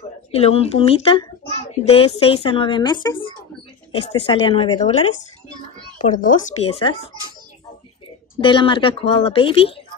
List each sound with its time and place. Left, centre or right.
0.3 s speech: left
6.1 s speech: left
8.4 s speech: centre